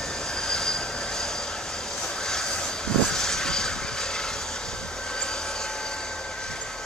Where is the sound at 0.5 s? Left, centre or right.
Centre.